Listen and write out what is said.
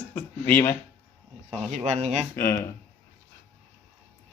ดีไหม 2 อาทิตย์วันนึงไง เออ